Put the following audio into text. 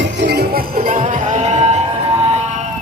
बसला.